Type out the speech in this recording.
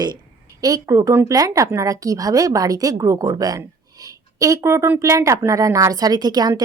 এই croton plant আপনারা কিভাবে বাড়িতে গ্রো করবেন? এই ক্রোটন প্ল্যান্ট আপনারা নার্সারি থেকে আনতে